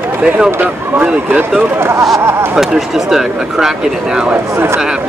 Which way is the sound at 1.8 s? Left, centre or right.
Right.